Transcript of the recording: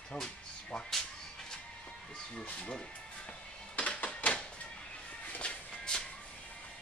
Totes, boxes. This is worth some money.